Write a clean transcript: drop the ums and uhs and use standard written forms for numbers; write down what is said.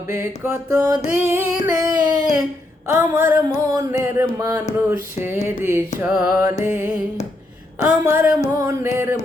কত দিনে আমার মনের মানুষের সনে, আমার মনের।